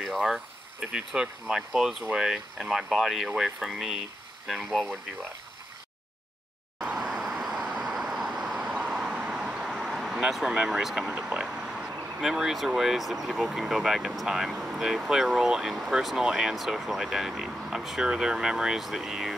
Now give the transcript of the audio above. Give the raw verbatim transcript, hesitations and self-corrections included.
We are. If you took my clothes away and my body away from me, then what would be left? And that's where memories come into play. Memories are ways that people can go back in time. They play a role in personal and social identity. I'm sure there are memories that you